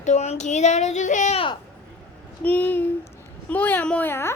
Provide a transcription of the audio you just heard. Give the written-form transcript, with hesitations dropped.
동안 기다려주세요. 뭐야, 뭐야?